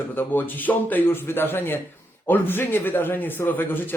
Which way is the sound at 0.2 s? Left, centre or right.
Left.